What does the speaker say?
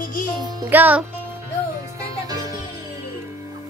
Go. Go, stand up, Piggy.